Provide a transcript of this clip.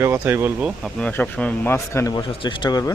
কথাই বলবো, আপনারা সবসময় মাঝখানে বসার চেষ্টা করবেন।